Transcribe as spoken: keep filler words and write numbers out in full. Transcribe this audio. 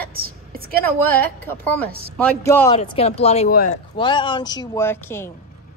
It's gonna work, I promise. My God, it's gonna bloody work. Why aren't you working?